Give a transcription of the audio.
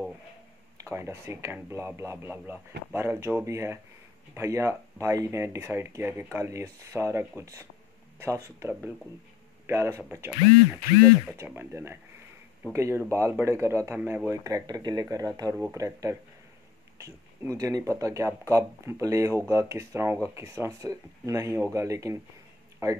Kind of sick and blah blah blah blah। बहरहाल जो भी है, भैया भाई ने डिसाइड किया कि कल ये सारा कुछ साफ़ सुथरा बिल्कुल प्यारा सा बच्चा बन जाना है, सीधा सा बच्चा बन जाना है। क्योंकि ये जो बाल बड़े कर रहा था मैं, वो एक करैक्टर के लिए कर रहा था और वो करैक्टर मुझे नहीं पता कि आप कब प्ले होगा, किस तरह होगा, किस तरह से नहीं होगा, लेकिन आई।